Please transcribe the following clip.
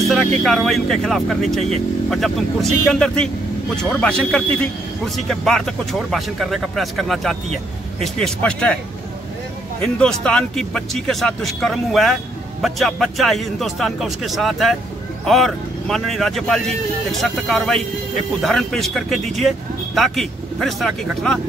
इस तरह की कार्रवाई उनके खिलाफ करनी चाहिए। और जब तुम कुर्सी के अंदर थी कुछ और भाषण करती थी, कुर्सी के बाहर तक कुछ और भाषण करने का प्रयास करना चाहती है। इसलिए स्पष्ट है, हिंदुस्तान की बच्ची के साथ दुष्कर्म हुआ है, बच्चा बच्चा ही हिंदुस्तान का उसके साथ है। और माननीय राज्यपाल जी, एक सख्त कार्रवाई, एक उदाहरण पेश करके दीजिए ताकि फिर इस तरह की घटना।